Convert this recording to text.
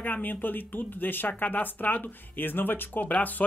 Pagamento ali tudo, deixar cadastrado, eles não vão te cobrar, só.